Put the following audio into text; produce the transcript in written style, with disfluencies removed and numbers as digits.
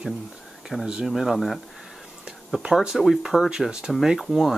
Can kind of zoom in on that. The parts that we've purchased to make one.